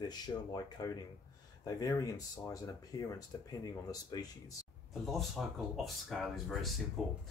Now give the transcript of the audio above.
Their shell-like coating. They vary in size and appearance depending on the species. The life cycle of scale is very simple.